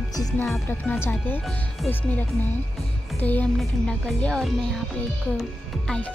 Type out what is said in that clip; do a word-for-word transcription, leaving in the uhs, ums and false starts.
जिसमें आप रखना चाहते हैं उसमें रखना है। तो ये हमने ठंडा कर लिया और मैं यहाँ पे एक आइस।